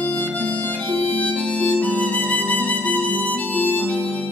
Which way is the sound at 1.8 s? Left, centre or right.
Left.